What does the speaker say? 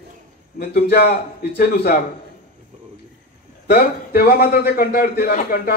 म्हणजे तुमच्या इच्छेनुसार, तर तेव्हा मात्र ते कंटाळतील आणि कंटाळ.